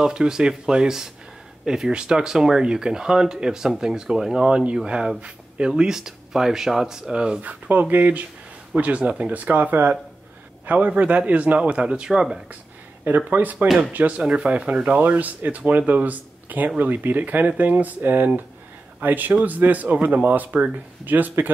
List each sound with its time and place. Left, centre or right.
0.0 s speech: centre
7.4 s a man's voice: right; by 12.4 s centre
13.0 s a man's voice: right